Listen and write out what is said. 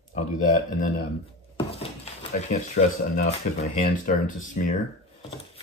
I'll do that. And then I can't stress enough because my hand's starting to smear.